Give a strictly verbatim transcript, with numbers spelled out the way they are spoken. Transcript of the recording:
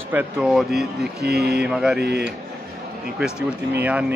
Rispetto di, di chi magari in questi ultimi anni.